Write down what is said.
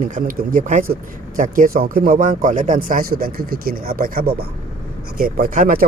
1ครับน้องจุ๋มเหยียบคลัตช์สุดจากเกียร์2ขึ้นมาว่างก่อนแล้วดันซ้ายสุดดันขึ้นคือเกียร์1เอาปล่อยคลัตช์เบาๆโอเคปล่อยคลัตช์มาจัง